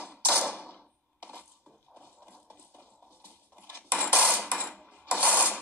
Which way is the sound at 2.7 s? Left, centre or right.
Left.